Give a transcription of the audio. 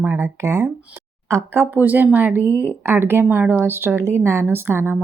ಮಾಡೋಕ್ಕೆ. ಅಕ್ಕ ಪೂಜೆ ಮಾಡಿ ಅಡುಗೆ ಮಾಡೋ ಅಷ್ಟರಲ್ಲಿ ನಾನು ಸ್ನಾನ.